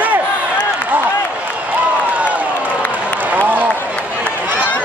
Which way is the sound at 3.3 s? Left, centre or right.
Right.